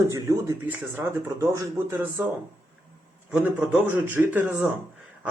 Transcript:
Люди після зради продовжують бути разом. Вони продовжують жити разом.